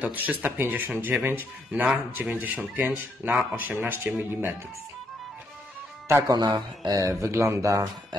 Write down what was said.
To 359 na 95 na 18 mm. Tak ona wygląda.